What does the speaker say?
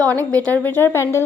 অনেক better better pandal.